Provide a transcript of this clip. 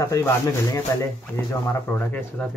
तो ये बाद में खेलेंगे, पहले ये जो हमारा प्रोडक्ट है इसके साथ।